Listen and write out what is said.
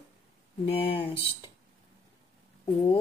Nest. O.